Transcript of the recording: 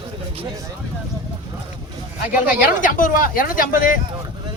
கேளுங்க. 250 ரூபா, 250.